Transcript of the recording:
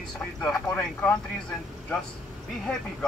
With the foreign countries and just be happy, guys.